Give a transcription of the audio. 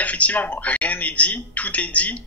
Effectivement, rien n'est dit, tout est dit.